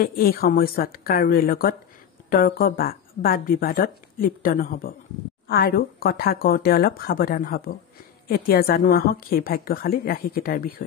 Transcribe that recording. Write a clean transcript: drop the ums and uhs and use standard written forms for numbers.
এই সময়ছোৱাত কাৰোৰে লগত তৰ্ক বা বাদ বিবাদত লিপ্ত নহ'ব আৰু কথা কওঁতে অলপ সাৱধান হ'ব। এতিয়া জানো আহক সেই ভাগ্যশালী ৰাশিকেইটাৰ বিষয়ে।